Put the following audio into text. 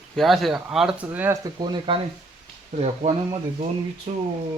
हे असे अडचणी असते कोणी काने, तर या कोण्यामध्ये दोन विचू.